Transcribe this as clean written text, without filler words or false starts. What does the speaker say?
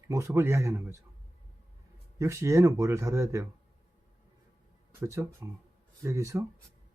모습을 이야기하는 거죠. 역시 얘는 뭐를 다뤄야 돼요? 그렇죠? 여기서.